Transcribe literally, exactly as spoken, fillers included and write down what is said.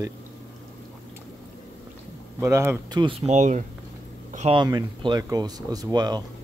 But I have two smaller common plecos as well.